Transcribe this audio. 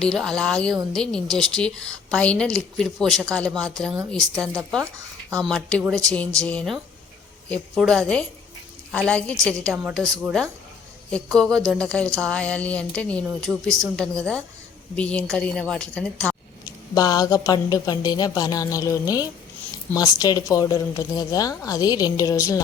అలాగే ఉంది. నేను జస్ట్ పైన లిక్విడ్ పోషకాలు మాత్రం ఇస్తాను తప్ప ఆ మట్టి కూడా చేంజ్ చేయను ఎప్పుడు అదే. అలాగే చెర్రీ టమాటోస్ కూడా ఎక్కువగా దొండకాయలు కాయాలి అంటే నేను చూపిస్తుంటాను కదా, బియ్యం కడిగిన వాటర్ కానీ బాగా పండిన బనానాలోని మస్టర్డ్ పౌడర్ ఉంటుంది కదా, అది 2 రోజులు.